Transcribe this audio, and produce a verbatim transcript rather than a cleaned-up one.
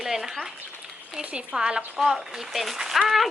เลยนะคะ มีสีฟ้าแล้วก็มีเป็นอ้า